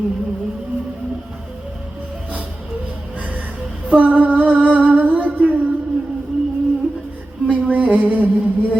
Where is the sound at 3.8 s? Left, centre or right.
Right.